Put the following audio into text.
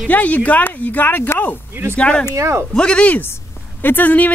Yeah, you got it. You got to go. You just cut me out. Look at these. It doesn't even.